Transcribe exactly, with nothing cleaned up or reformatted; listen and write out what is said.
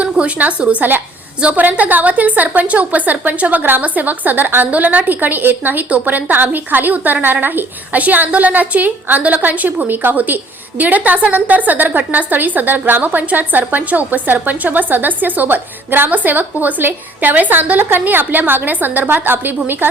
घोषणा सुरू झाल्या. जोपर्यंत गावातील सरपंच, उपसरपंच व ग्रामसेवक सदर आंदोलना ठिकाणी येत नाही, तोपर्यंत आम्ही खाली उतरणार नाही, अशी आंदोलनाची आंदोलकांची भूमिका होती. दीड तासानंतर सदर घटनास्थळी सदर ग्रामपंचायत सरपंच, उपसरपंच व सदस्य सोबत ग्रामसेवक पोहोचले. त्यावेळेस आंदोलकांनी आपल्या मागण्यासंदर्भात आपली भूमिका.